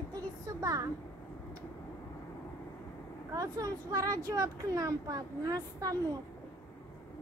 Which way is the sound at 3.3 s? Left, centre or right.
Right.